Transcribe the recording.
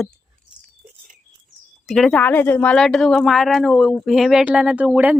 तिकडे चालायचं. मला वाटतं तुका मारा हे भेटला ना तर उड्याच.